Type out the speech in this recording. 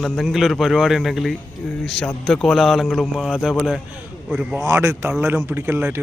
എന്തെങ്കിലും ഒരു പരിപാടി ഉണ്ടെങ്കിൽ ഈ ശബ്ദ കോലാഹലങ്ങളും അതേപോലെ ഒരുപാട് തള്ളലും പിടിക്കലായിട്ട്.